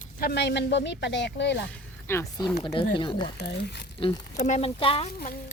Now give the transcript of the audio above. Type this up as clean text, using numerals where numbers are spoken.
ทำไมมันบ่มีปลาแดกเลยล่ะ อ้าวซิมก็เด้อพี่น้อง ขวดเลย ทำไมมันจางมัน